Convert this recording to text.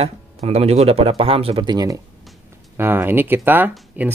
Teman-teman juga udah pada paham sepertinya nih. Nah, ini kita